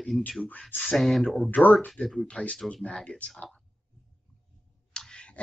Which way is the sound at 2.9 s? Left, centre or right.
Left.